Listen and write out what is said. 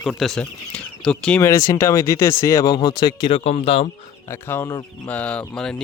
করতেছে। তো কি মেডিসিনটা আমি দিতেছি এবং হচ্ছে কীরকম দাম, খাওয়ানোর মানে।